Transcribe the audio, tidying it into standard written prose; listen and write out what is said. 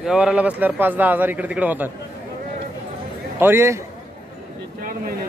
व्यवहाराला बसल्यावर 5-10 हजार इकडे तिकडे होतात. और ये? 4 महीने.